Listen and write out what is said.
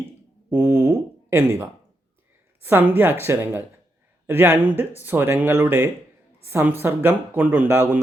ഊ എന്നിവ. സന്ധ്യാക്ഷരങ്ങൾ രണ്ട് സ്വരങ്ങളുടെ സംസർഗം കൊണ്ടുണ്ടാകുന്ന.